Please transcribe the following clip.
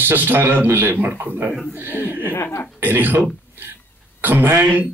Star ಆದ್ಮೇಲೆ ಮಾಡ್ಕೊಂಡ. Anyhow, command.